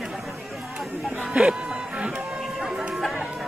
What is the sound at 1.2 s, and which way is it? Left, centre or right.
Speech, right.